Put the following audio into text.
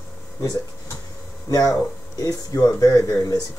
Music. Now, if you are very, very messy.